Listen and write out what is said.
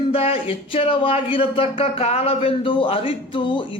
ಎಚ್ಚರವಾಗಿರತಕ್ಕ ಕಾಲವೆಂದು ಅರಿತು.